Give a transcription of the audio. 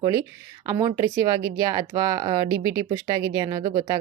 Amount receive ಆಗಿದೆಯಾ ಅಥವಾ DBT ಪುಸ್ಟ್ ಆಗಿದೆಯಾ ಅನ್ನೋದು ಗೊತ್ತಾಗುತ್ತೆ.